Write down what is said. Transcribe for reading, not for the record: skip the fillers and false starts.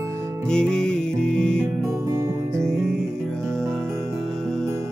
nkiri mu nzira.